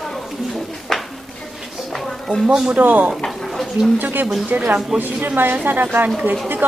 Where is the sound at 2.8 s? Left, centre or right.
Right.